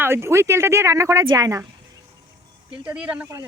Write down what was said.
ওই তেলটা দিয়ে রান্না করা যায় না। তেলটা দিয়ে রান্না করা যায়।